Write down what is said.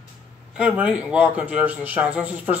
Hey everybody, and welcome to Harrison Sean's. This is